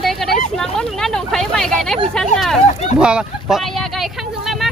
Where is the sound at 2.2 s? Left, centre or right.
Centre.